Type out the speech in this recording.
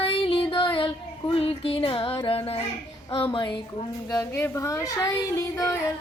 দয়াল কুল কিনারা নাই, আমায় কোন গাঙে ভাসাইলি দয়াল।